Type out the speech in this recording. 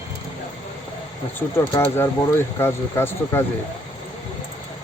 ছোট কাজ আর বড়ই কাজ, কাজ তো কাজে।